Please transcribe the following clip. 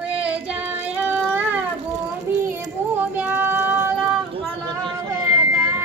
जाया भूमि भूम्याला।